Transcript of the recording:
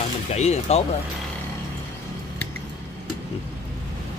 Mình kỹ thì tốt rồi.